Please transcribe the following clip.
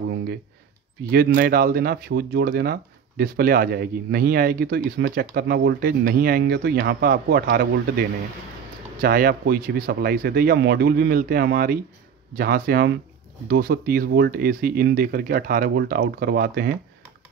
होंगे। ये नए डाल देना, फ्यूज जोड़ देना, डिस्प्ले आ जाएगी। नहीं आएगी तो इसमें चेक करना वोल्टेज, नहीं आएंगे तो यहाँ पर आपको 18 वोल्ट देने हैं, चाहे आप कोई सी भी सप्लाई से दें, या मॉड्यूल भी मिलते हैं हमारी, जहाँ से हम 230 वोल्ट AC इन दे करके 18 वोल्ट आउट करवाते हैं।